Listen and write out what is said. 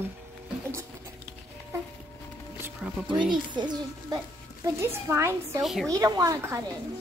It's probably. We need scissors, but this fine silk, we don't want to cut it.